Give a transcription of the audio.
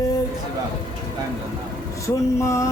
Sunma.